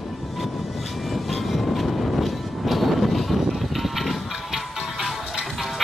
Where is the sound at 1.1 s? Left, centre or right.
Centre.